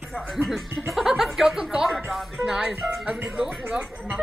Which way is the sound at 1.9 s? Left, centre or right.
Centre.